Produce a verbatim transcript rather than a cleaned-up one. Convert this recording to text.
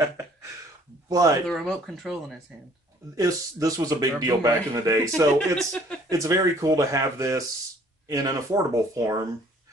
But With a remote control in his hand. This, this was a big deal back in the day. So it's, it's very cool to have this in an affordable form.